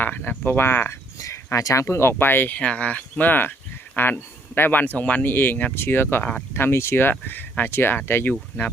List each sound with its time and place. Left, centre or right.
0.0 s speech: left
1.2 s speech: left
2.6 s speech: centre
8.3 s speech: centre